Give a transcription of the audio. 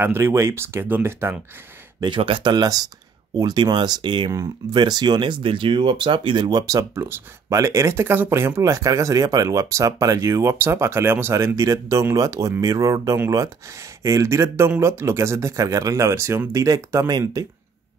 Android Waves, que es donde están. De hecho, acá están las últimas versiones del GB WhatsApp y del WhatsApp Plus, ¿vale? En este caso, por ejemplo, la descarga sería para el WhatsApp, para el GB WhatsApp. Acá le vamos a dar en Direct Download o en Mirror Download. El Direct Download lo que hace es descargarles la versión directamente.